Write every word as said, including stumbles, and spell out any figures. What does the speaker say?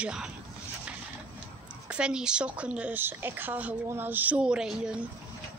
Ja. Ik vind geen sokken, dus ik ga gewoon al zo rijden.